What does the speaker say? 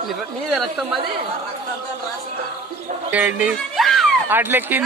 మీదే రక్తం అది. చేయండి అట్లెక్కింది.